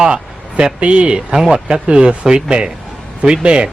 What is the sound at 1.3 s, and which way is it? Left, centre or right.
A man's voice, centre.